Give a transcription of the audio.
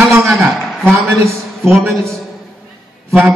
How long I got? 5 minutes? 4 minutes? 5.